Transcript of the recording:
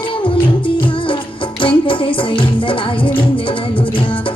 Venkatesha ఎండలాయ వెన్నెలలురా.